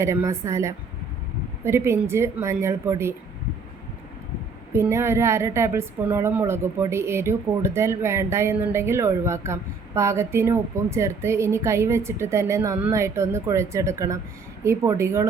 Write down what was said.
ഗരം മസാല, ഒരു പിഞ്ച് മഞ്ഞൾപ്പൊടി, പിന്നെ ഒരു അര ടേബിൾ സ്പൂണോളം മുളക് പൊടി. എരിവ് കൂടുതൽ വേണ്ട എന്നുണ്ടെങ്കിൽ ഒഴിവാക്കാം. പാകത്തിന് ഉപ്പും ചേർത്ത് ഇനി കൈ വെച്ചിട്ട് തന്നെ നന്നായിട്ടൊന്ന് കുഴച്ചെടുക്കണം. ഈ പൊടികൾ.